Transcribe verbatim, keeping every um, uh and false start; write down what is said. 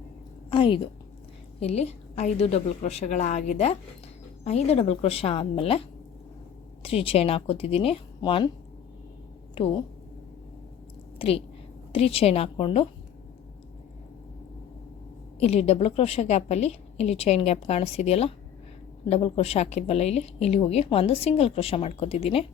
ಐದು. ಇಲ್ಲಿ ಐದು ಡಬಲ್ ಕ್ರೋಶಗಳಾಗಿದೆ. ಐದು ಡಬಲ್ ಕ್ರೋಶ ಆದಮೇಲೆ three chain ಹಾಕೋತಿದ್ದೀನಿ. One, two, three. Three chain ಹಾಕ್ಕೊಂಡು ಇಲ್ಲಿ ಡಬಲ್ ಕ್ರೋಶ ಗ್ಯಾಪಲ್ಲಿ, ಇಲ್ಲಿ ಚೈನ್ ಗ್ಯಾಪ್ ಕಾಣಿಸ್ತಿದೆಯಲ್ಲ, ಡಬಲ್ ಕ್ರೋಶ ಹಾಕಿದ್ವಲ್ಲ ಇಲ್ಲಿ, ಇಲ್ಲಿ ಹೋಗಿ ಒಂದು ಸಿಂಗಲ್ ಕ್ರೋಶ ಮಾಡ್ಕೋತಿದ್ದೀನಿ.